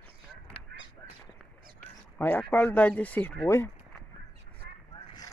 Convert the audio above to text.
Olha a qualidade desses boi.